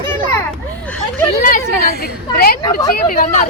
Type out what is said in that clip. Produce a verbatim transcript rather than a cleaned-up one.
இல்ல அஸ்வின், பிரேக் புடிச்சி இப்படி வந்தாரு.